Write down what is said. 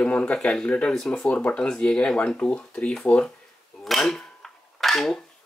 Doraemon का calculator, इसमें 4 buttons दिए गए हैं, 1 2 3 4 1 2।